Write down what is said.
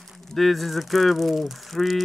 This is a cable 3.